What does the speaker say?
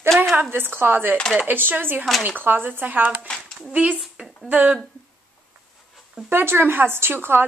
Then I have this closet that it shows you how many closets I have. The bedroom has two closets.